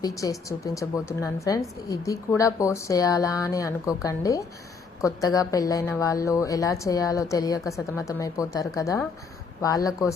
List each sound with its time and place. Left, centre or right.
0.0 s a woman's voice: centre